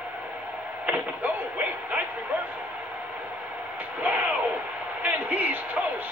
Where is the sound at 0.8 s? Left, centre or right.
Right.